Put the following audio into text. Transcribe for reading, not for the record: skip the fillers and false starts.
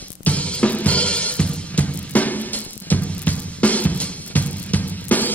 (no speech)